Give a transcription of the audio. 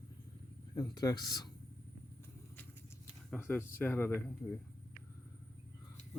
Anthrax গাছের চেহারা দেখেন।